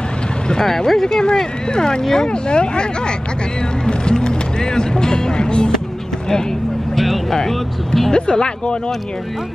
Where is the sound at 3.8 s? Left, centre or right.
Centre.